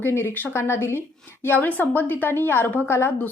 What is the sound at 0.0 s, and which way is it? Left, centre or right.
A woman's voice, left.